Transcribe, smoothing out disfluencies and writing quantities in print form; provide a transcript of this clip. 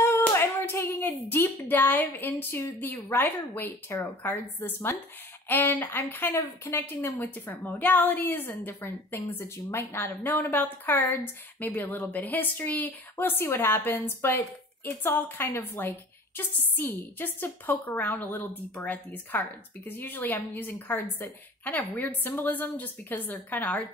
And we're taking a deep dive into the Rider-Waite Tarot cards this month. And I'm kind of connecting them with different modalities and different things that you might not have known about the cards, maybe a little bit of history. We'll see what happens, but it's all kind of like just to see, just to poke around a little deeper at these cards, because usually I'm using cards that kind of have weird symbolism just because they're kind of hard.